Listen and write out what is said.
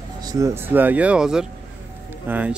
Sizlarga hozir.